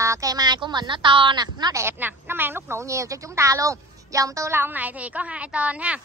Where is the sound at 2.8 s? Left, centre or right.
Right.